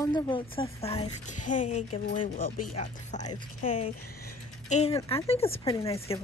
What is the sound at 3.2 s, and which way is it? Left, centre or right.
Speech, centre.